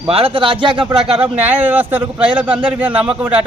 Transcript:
భారత రాజ్యాంగం ప్రకారం న్యాయ వ్యవస్థలకు ప్రజలందరి మీద నమ్మకం.